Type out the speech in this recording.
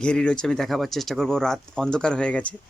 ঘেরি রয়েছে, আমি দেখাবার চেষ্টা করব। রাত অন্ধকার হয়ে গেছে।